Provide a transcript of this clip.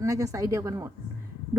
น่าจะไซส์เดียวกันหมด